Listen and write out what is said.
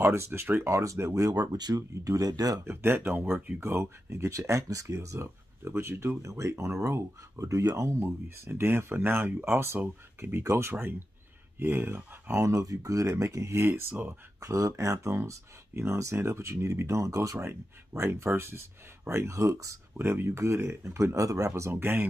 Artists, the straight artists that will work with you, you do that there. If that don't work, you go and get your acting skills up. That's what you do, and wait on the road or do your own movies. And then for now, you also can be ghostwriting. Yeah, I don't know if you're good at making hits or club anthems. You know what I'm saying? That's what you need to be doing, ghostwriting, writing verses, writing hooks, whatever you're good at, and putting other rappers on game.